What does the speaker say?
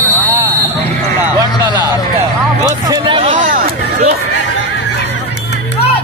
বটতলা। ছেলে।